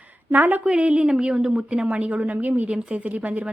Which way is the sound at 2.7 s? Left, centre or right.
Right.